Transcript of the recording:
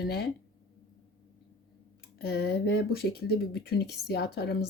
Ve bu şekilde bir bütünlük hissiyatı aramızda.